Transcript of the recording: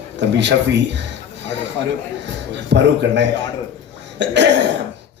தம்பி ஷஃபி, ஃபரூக் அண்ணன்.